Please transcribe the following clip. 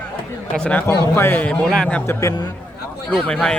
ลักษณะของบั้งไฟโบราณครับจะเป็น ลูกไม้ไผ่